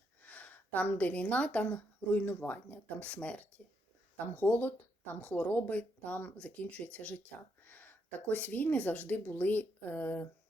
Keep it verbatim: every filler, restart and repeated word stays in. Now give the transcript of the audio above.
Там, де війна, там руйнування, там смерті, там голод, там хвороби, там закінчується життя. Так ось, війни завжди були е,